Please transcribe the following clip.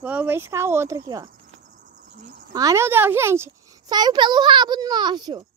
Vou iscar outra aqui, ó. Ai, meu Deus, gente. Saiu pelo rabo do nosso.